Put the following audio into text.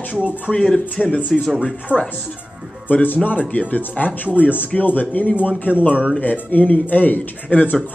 Natural creative tendencies are repressed, but it's not a gift. It's actually a skill that anyone can learn at any age. And it's a